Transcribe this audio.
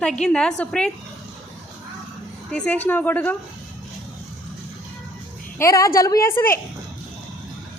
తగ్గిందా సుప్రీత్? తీసేసినావు గొడుగు. ఏరా జలుబు చేస్తుంది.